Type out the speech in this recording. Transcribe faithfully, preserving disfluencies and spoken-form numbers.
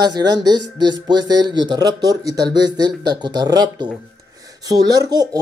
Más grandes después del Utahraptor y tal vez del Dakotaraptor. Su largo